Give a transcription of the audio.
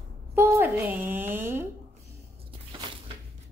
Porém,